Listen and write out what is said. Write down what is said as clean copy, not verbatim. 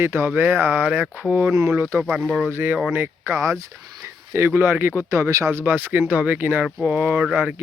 দিতে হবে। আর এখন মূলত পানবরজে অনেক কাজ, এগুলো আর কি করতে হবে, সাজবাজ কিনতে হবে, কেনার পর আর কি।